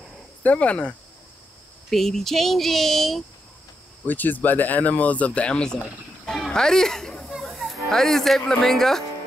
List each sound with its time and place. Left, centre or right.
0.4 s speech: left
1.9 s speech: centre
4.1 s speech: left; by 5.8 s centre
6.5 s chatter: centre
7.3 s speech: centre